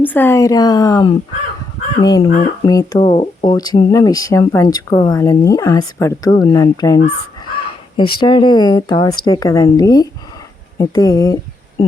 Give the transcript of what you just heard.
సాయిరామ్. నేను మీతో ఓ చిన్న విషయం పంచుకోవాలని ఆశపడుతూ ఉన్నాను friends. Yesterday Thursday కదండి. అయితే.